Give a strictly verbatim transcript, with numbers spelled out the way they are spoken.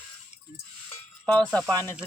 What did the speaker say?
पावसा पाण्याचं.